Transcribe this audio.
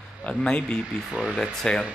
But maybe before that sale.